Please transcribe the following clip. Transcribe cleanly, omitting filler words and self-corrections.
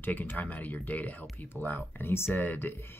Taking time out of your day to help people out. And he said